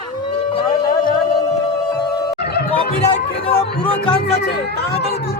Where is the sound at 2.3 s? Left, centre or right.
Left.